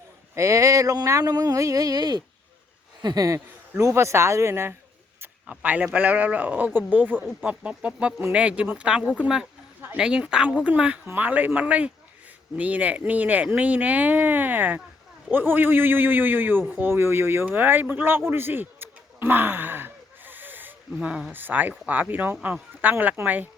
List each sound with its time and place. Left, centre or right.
0.3 s speech: right
3.2 s speech: right
5.5 s speech: right
11.0 s speech: right
18.3 s a sound: right
21.0 s speech: centre
21.3 s speech: right